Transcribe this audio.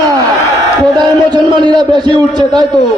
কোথায় মুসলমানিরা বেশি উঠছে, তাই তো।